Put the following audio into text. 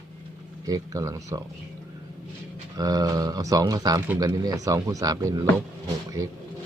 x กำลังสองเอา2กับ3คูณกันนี่เนี่ย2คูณ3เป็นลบ 6x